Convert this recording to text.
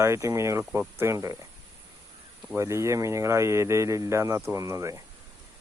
ആയിട്ട് മീനുകൾ കൊത്തുണ്ട്. വലിയ മീനുകൾ ആ ഏരിയയിലില്ല എന്നാണ് തോന്നുന്നത്.